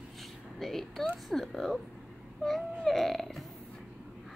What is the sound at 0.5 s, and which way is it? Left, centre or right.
A woman's voice, centre.